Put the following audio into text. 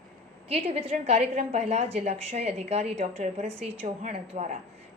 Kit વિતરણ કાર્યક્રમ પહેલા જિલ્લા ક્ષય અધિકારી ડોક્ટર ભરતસિંહ ચૌહાણ દ્વારા.